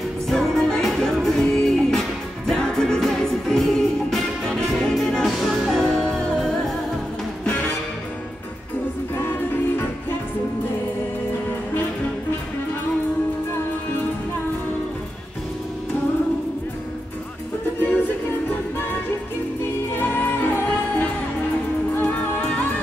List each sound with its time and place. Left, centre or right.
0.3 s music: centre
18.5 s music: left
20.0 s music: left